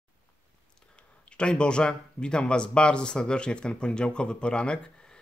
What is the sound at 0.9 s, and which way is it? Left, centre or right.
Speech, left.